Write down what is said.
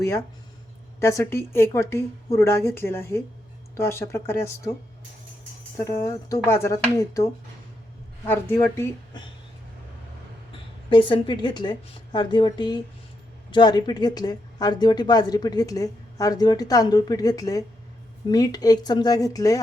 त्यासाठी एक वाटी हुरडा घेतलेला आहे. तो अशा प्रकारे असतो, तर तो बाजारात मिळतो. अर्धी वाटी बेसन पीठ घेतले, अर्धी वाटी ज्वारी पीठ घेतले, अर्धी वाटी बाजरी पीठ घेतले, अर्धी वाटी तांदूळ पीठ घेतले, मीठ 1 चमचा घेतले.